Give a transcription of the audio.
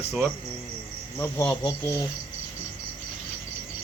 สด มาพ้อพ่อปู่